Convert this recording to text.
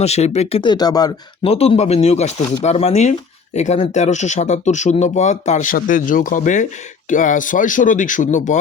সেই প্রেক্ষিতে এটা আবার নতুনভাবে নিয়োগ আসতেছে। তার মানে এখানে 1377 শূন্যপদ, তার সাথে যোগ হবে 600-র অধিক শূন্যপদ।